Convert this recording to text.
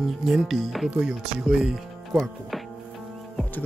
年底会不会有机会挂果？哦，这个。